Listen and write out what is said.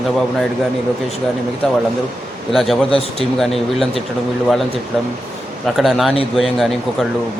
చంద్రబాబు నాయుడు కానీ, లోకేష్ కానీ, మిగతా వాళ్ళందరూ ఇలా జబర్దస్త్ టీం కానీ వీళ్ళని తిట్టడం, వీళ్ళు వాళ్ళని తిట్టడం, అక్కడ నాని ద్వయం కానీ ఇంకొకళ్ళు.